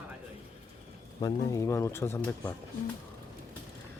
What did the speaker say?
맞네, 25,300밧.